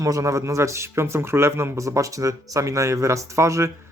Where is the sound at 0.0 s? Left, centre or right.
Right.